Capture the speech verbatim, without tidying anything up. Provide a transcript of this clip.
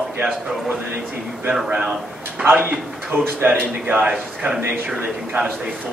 The gas pedal more than any team you've been around. How do you coach that into guys just to kind of make sure they can kind of stay full?